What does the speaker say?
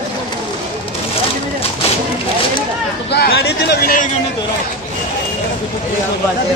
गाडी तिला विनय घेऊन येतो.